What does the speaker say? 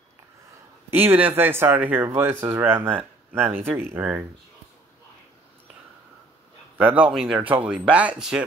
Even if they started hearing voices around that 93, right? That don't mean they're totally batshit,